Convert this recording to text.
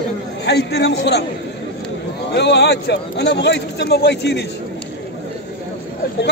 حيد درهم أخرى. ايوا هاتا أنا بغيتك انت ما بغيتينيش.